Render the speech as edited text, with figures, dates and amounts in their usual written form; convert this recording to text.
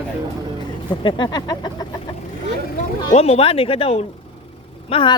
โอ้ หมู่บ้านนี่เขาเจ้ามาหา